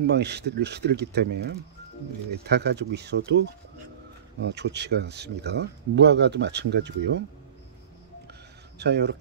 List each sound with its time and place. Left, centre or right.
0.0 s speech: right
4.5 s speech: right
8.3 s a sound: right